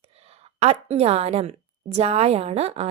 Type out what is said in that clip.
അജ്ഞാനം, ജായാണ്.